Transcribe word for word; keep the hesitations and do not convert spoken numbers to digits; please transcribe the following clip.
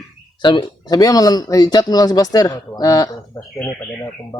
Sabi, sabihan mo lang, i-chat mo lang si Buster. Na Sebastian eh, padala akong.